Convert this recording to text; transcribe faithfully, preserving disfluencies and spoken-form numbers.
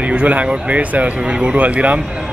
Usual hangout place, uh, so we will go to Haldiram.